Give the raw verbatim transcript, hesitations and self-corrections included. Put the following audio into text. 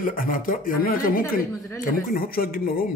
إحنا هت- يعني أنا كان عملناها كده بالموزاريلا ممكن كان ممكن بس. نحط شوية جبنه رومي.